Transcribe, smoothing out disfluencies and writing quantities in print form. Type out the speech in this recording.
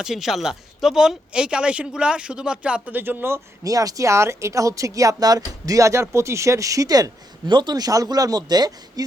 আছে ইনশাল্লাহ। তো বোন, এই কালেকশনগুলো শুধুমাত্র আপনাদের জন্য নিয়ে আসছি। আর এটা হচ্ছে কি আপনার 2025-এর শীতের নতুন শালগুলোর মধ্যে।